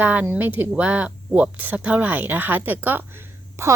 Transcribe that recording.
านไม่ถือว่าอวบสักเท่าไหร่นะคะ แต่ก็ พอ